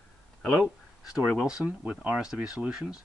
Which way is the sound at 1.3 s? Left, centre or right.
Centre.